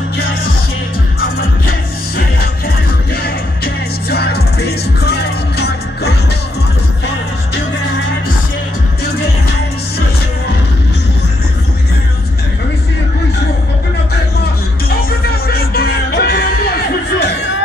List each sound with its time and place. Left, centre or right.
1.7 s music: left
14.9 s music: left